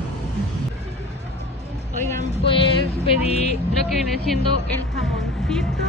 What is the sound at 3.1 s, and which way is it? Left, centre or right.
Speech, centre.